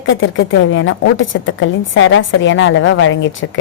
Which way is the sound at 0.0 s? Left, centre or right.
Left.